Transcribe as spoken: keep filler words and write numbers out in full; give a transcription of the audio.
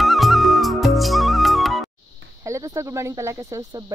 Hello दोस्तों, good morning. पहला कैसे हो सब?